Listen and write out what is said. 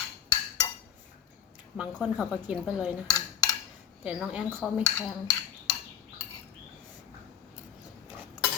บางคนเขาก็กินไปเลยนะคะ แต่น้องแอนเขาไม่แข็ง